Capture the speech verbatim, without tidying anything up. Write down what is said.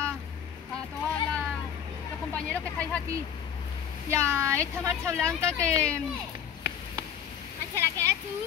A todos los compañeros que estáis aquí y a esta marcha blanca que...